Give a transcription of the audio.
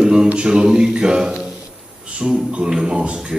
Non ce l'ho mica su con le mosche.